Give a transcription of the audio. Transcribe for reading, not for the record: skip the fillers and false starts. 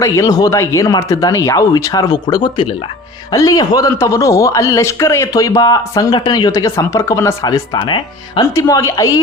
ಎಲ್ಲಿ ಹೋದ, ಏನು ಮಾಡ್ತಿದ್ದಾನೆ, ಯಾವ ವಿಚಾರವೂ ಕೂಡ ಗೊತ್ತಿರಲಿಲ್ಲ. ಅಲ್ಲಿಗೆ ಹೋದಂಥವನು ಅಲ್ಲಿ ಲಷ್ಕರ್ ಎ ತೊಯ್ಬಾ ಸಂಘಟನೆ ಜೊತೆಗೆ ಸಂಪರ್ಕವನ್ನು ಸಾಧಿಸ್ತಾನೆ. ಅಂತಿಮವಾಗಿ